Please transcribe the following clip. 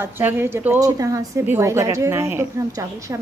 तक तो जब अच्छी तरह से बॉयल भिगो कर रखना है। तो फिर हम चावल।